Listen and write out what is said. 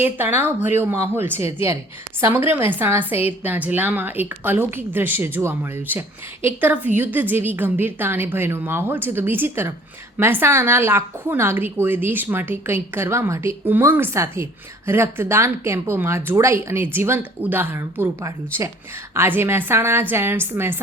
તણાવભર્યો માહોલ છે ત્યારે સમગ્ર મહેસાણા સહિતના જિલ્લામાં એક અલૌકિક દ્રશ્ય જોવા મળ્યું છે. એક તરફ યુદ્ધ જેવી ગંભીરતા અને ભયનો માહોલ છે, તો બીજી તરફ મહેસાણાના લાખો નાગરિકોએ દેશ માટે કંઈક કરવા માટે ઉમંગ સાથે રક્તદાન કેમ્પોમાં જોડાઈ અને જીવંત ઉદાહરણ પૂરું પાડ્યું છે. આજે મહેસાણા જાયન્ટ્સ મહેસાણા.